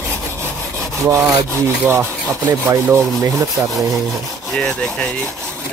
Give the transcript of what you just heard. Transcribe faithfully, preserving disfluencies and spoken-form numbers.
वाह जी वाह, अपने भाई लोग मेहनत कर रहे हैं। ये देखें जी।